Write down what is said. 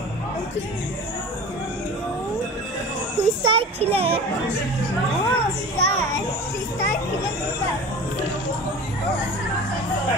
Bakayım. Kristal kile. Oo, güzel. Kristal kile güzel.